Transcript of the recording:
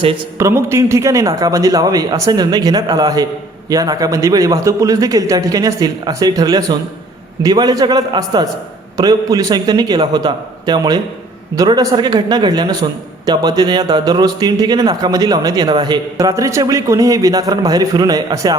तसेच प्रमुख तीन ठिकाणी नाकाबंदी लावावी असा निर्णय घेण्यात आला आहे. या नाकाबंदीवेळी वाहतूक पोलीस देखील त्या ठिकाणी असतील असे ठरले असून दिवाळीच्या काळात असताच प्रयोग पोलीस आयुक्तांनी केला होता. त्यामुळे दरोड्यासारख्या घटना घडल्या नसून त्या पद्धतीने आता दररोज तीन ठिकाणी नाकाबंदी लावण्यात येणार आहे. रात्रीच्या वेळी कोणीही विनाकारण बाहेर फिरू नये असे.